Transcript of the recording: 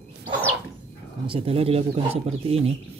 Setelah dilakukan seperti ini,